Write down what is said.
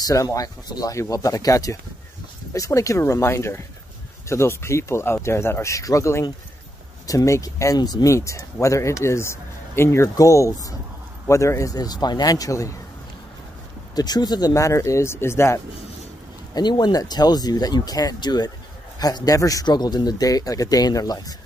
Assalamu alaikum wa rahmatullahi wa barakatuh. I just want to give a reminder to those people out there that are struggling to make ends meet, whether it is in your goals, whether it is financially. The truth of the matter is that anyone that tells you that you can't do it has never struggled in the day, like a day in their life.